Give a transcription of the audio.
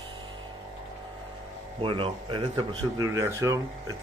Bueno, en este proyecto de hibridación.